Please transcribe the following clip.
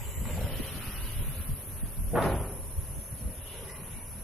(no speech)